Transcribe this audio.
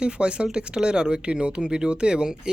ফয়সাল টেক্সটাইলের আরও একটি নতুন ভিডিওতে এবং।